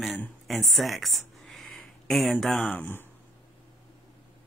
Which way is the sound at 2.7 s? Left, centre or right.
Left.